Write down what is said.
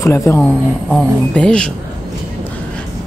Vous l'avez en beige.